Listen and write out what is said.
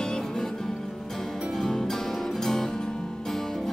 (no speech)